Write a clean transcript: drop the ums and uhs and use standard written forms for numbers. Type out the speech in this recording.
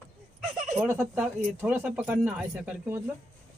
थोड़ा सा पकड़ना ऐसा करके, मतलब।